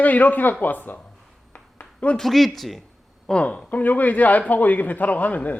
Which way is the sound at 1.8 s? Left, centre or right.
Left.